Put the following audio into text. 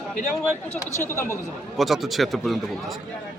এটা আমার ভাই 75-76 দাম বলতেছে ভাই। 75-76 পর্যন্ত বলতেছে।